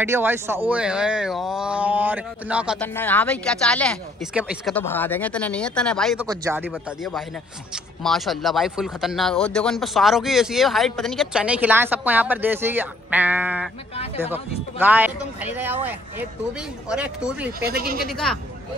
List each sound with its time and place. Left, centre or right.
0.0 s speech: centre
2.9 s speech: centre
6.2 s speech: centre
6.7 s speech: centre
17.7 s speech: right
18.0 s speech: centre